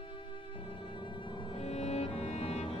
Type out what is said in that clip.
(no speech)